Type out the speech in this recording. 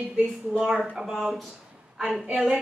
This LARP about an